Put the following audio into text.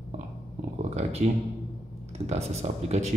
Ó, vamos colocar aqui, tentar acessar o aplicativo.